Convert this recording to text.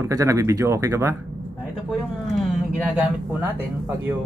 Ka dyan, nagbibideo okay ka ba? Ito po yung ginagamit po natin pag yung